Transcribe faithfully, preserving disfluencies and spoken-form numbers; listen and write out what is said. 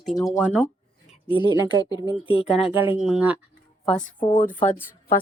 Tinuwa, no. Dili lang kay perminti kana galing mga fast food, fast, fast.